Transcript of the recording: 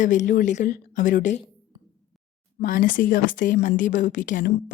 വെല്ലുവിളികൾ അവരുടെ മാനസികാവസ്ഥയെ മന്ദീഭവിപ്പിക്കാനും.